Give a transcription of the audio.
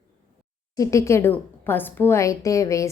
చిటికెడు పసుపు అయితే.